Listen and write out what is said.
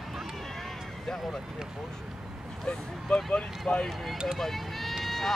That one I can't bullshit. Hey, my buddy's buying me an MIT t-shirt.